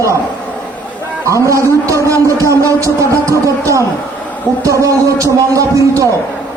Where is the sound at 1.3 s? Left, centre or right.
Right.